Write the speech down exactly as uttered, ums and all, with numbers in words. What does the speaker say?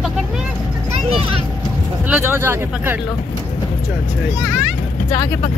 पकड़ने चलो जाओ, जाके पकड़ लो। अच्छा अच्छा। जाके पकड़।